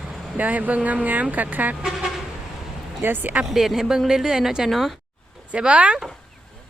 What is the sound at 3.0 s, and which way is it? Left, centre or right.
Speech, right.